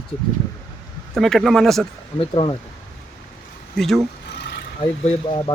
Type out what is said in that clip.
તમે કેટલા માણસ હતા? અમે ત્રણ હતા. બીજું? આ એક ભાઈ.